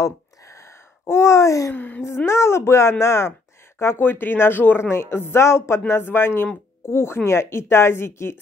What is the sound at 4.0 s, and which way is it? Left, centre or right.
Speech, left.